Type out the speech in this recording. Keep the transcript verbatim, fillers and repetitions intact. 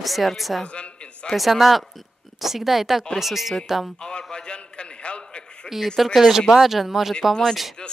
В сердце. То есть она всегда и так присутствует там. И только лишь баджан может помочь.